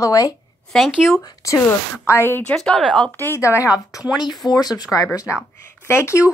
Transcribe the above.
The way, thank you to, I just got an update that I have 24 subscribers now. Thank you.